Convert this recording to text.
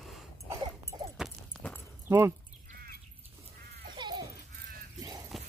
Come on.